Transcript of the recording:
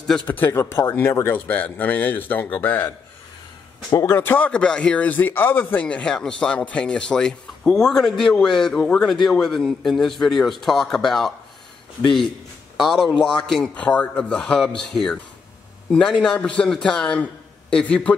This particular part never goes bad. I mean, they just don't go bad. What we're going to talk about here is the other thing that happens simultaneously. What we're going to deal with in this video is talk about the auto-locking part of the hubs here. 99% of the time, if you put